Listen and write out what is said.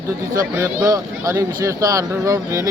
पद्धतीचा प्रयत्न आणि विशेषतः अंडरग्राऊंड ड्रेनेज.